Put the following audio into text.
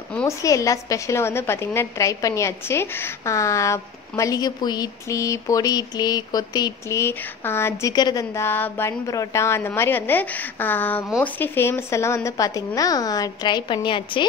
Mostly எல்லா ஸ்பெஷலும் வந்து பார்த்திங்கன்னா ட்ரை பண்ணியாச்சு. மல்லிகைப்பூ இட்லி, பொடி இட்லி, கொத்து இட்லி, ஜிகர்தண்டா, பன் பரோட்டா, அந்த மாதிரி வந்து மோஸ்ட்லி ஃபேமஸ் எல்லாம் வந்து பார்த்திங்கன்னா ட்ரை பண்ணியாச்சு.